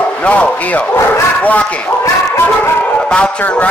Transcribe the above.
No, heel. Keep walking. About turn right.